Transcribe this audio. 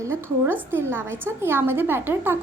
थोडंच तेल लावायचं आणि यामध्ये बॅटर टाकून.